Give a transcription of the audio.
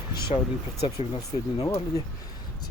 Ще один прицепчик у нас сьогодні на огляді.